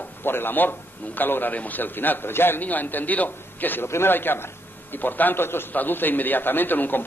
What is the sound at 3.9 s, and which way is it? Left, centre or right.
A man's voice, left.